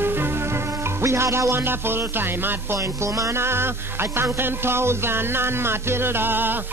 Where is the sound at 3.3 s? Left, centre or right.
Right.